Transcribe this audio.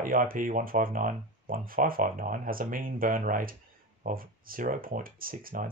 EIP 1591559 has a mean burn rate of 0.697.